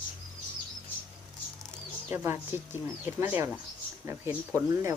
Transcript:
แต่ว่าที่จริงอะเฮ็ดมาแล้วล่ะแล้วเห็นผลแล้ว